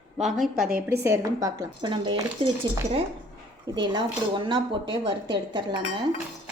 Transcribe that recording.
வாங்க இப்போ அதை எப்படி செய்கிறதுன்னு பார்க்கலாம். இப்போ நம்ம எடுத்து வச்சிருக்கிற இதையெல்லாம் இப்படி ஒன்றா போட்டே வறுத்து எடுத்துடலாங்க.